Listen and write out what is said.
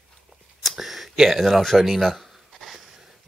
Yeah, and then I'll show Nina.